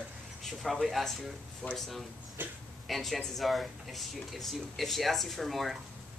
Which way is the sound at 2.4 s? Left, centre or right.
Right.